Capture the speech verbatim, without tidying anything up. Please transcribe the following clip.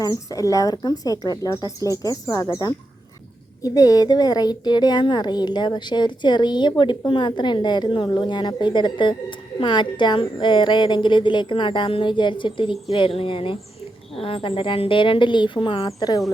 Friends, എല്ലാവർക്കും Sacred ലോട്ടസിലേക്ക് സ്വാഗതം. ഇത് ഏത് വെറൈറ്റിയുടെയാണെന്ന് അറിയില്ല, പക്ഷേ ഒരു ചെറിയ പൊടിപ്പ് മാത്രമേ ഉണ്ടായിരുന്നുള്ളൂ. ഞാനപ്പോൾ ഇതെടുത്ത് മാറ്റാം, വേറെ ഏതെങ്കിലും ഇതിലേക്ക് നടാമെന്ന് വിചാരിച്ചിട്ടിരിക്കുമായിരുന്നു ഞാൻ. കണ്ട, രണ്ടേ രണ്ട് ലീഫ് മാത്രമേ ഉള്ളൂ.